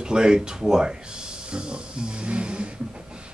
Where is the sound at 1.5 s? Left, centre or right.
Right.